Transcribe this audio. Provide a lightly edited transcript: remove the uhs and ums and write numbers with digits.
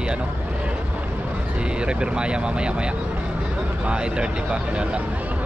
Ano, si Rivermaya mamaya maya. Mga 8:30 pa yata.